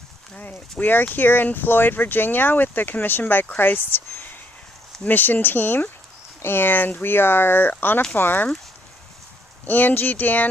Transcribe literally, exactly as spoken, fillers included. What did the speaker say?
All right. We are here in Floyd, Virginia with the Commissioned by Christ mission team, and we are on a farm. Angie, Dan,